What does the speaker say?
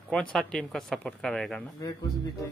कौन सा टीम का सपोर्ट करेगा ना? मैं कुछ भी टीम।